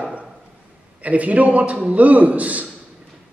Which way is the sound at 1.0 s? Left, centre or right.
Right.